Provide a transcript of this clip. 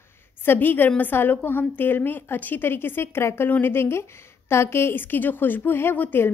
सभी गरम मसालों को हम तेल में अच्छी तरीके से क्रैकल होने देंगे ताकि इसकी जो खुशबू है वो तेल।